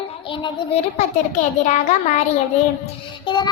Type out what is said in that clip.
எனது விருப்பத்திற்கு எதிராக மாறியது. இதனால்.